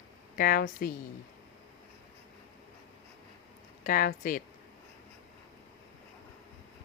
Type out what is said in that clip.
94 97